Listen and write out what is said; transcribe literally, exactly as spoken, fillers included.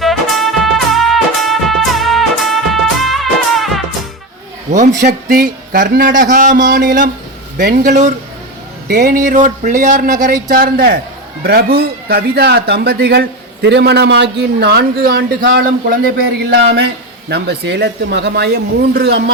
ஓம் சக்தி. கர்நாடகா மாநிலம் Bangalore Danny road Pillaiyar நகரை சார்ந்த பிரபு கவிதா தம்பதிகள் திருமணமாகி நான்கு ஆண்டு காலம் குழந்தை பேர் இல்லாம நம்ம சேலத்து மகமாய மூன்று அம்மா.